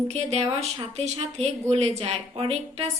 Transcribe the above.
মুখে দেওয়ার সাথে সাথে গলে যায়, অনেকটা।